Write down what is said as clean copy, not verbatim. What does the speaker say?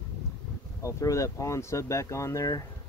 I'll throw that pollen sub back on there.